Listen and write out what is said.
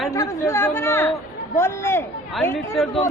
বললে। আইন নৃত্যের জন্য।